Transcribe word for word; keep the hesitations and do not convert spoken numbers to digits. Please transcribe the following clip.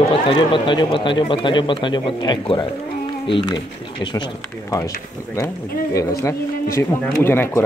Nagyobbat, nagyobbat, nagyobbat, nagyobbat, nagyobbat, nagyobbat, ekkorát. Így né. És most hajtsd le, hogy élezd le, és ugyanekkora.